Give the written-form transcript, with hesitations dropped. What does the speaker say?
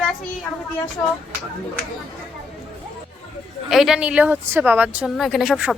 আসি, আমাকে দিয়ে আসো। এইটা নিলে হচ্ছে বাবার জন্য। এখানে সব।